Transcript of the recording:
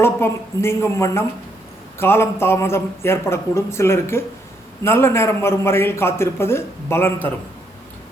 குழப்பம் நீங்கும் வண்ணம் காலம் தாமதம் ஏற்படக்கூடும். சிலருக்கு நல்ல நேரம் வரும் வரையில் காத்திருப்பது பலன் தரும்.